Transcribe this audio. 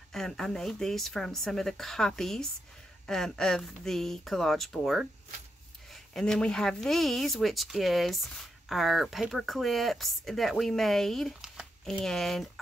I made these from some of the copies of the collage board. And then we have these, which is our paper clips that we made. And